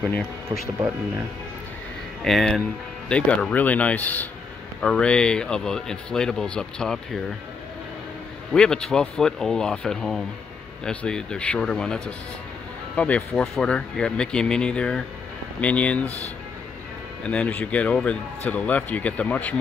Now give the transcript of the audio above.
When you push the button there. And they've got a really nice array of inflatables up top here. We have a 12-foot Olaf at home. That's the shorter one. That's probably a 4-footer. You got Mickey and Minnie there, Minions. And then as you get over to the left, you get the much